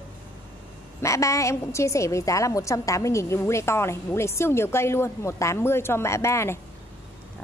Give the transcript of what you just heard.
Mã 3 em cũng chia sẻ với giá là 180.000 cái bú này to này, bú này siêu nhiều cây luôn, 180 cho mã 3 này.